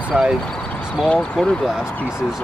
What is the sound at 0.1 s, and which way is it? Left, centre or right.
Speech, right.